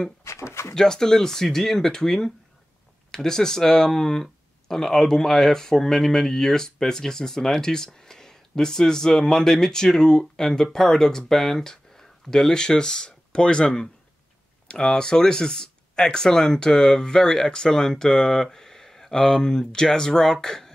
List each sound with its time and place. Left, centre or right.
0.7 s speech: centre